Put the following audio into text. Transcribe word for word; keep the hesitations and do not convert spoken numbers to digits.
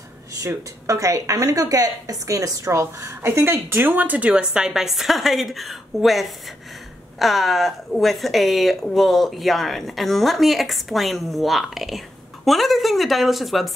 Shoot. Okay, I'm gonna go get a skein of Stroll. I think I do want to do a side-by-side with, uh, with a wool yarn, and let me explain why. One other thing that Dyelicious website